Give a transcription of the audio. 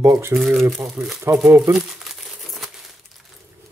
Boxing really, apart from its top open.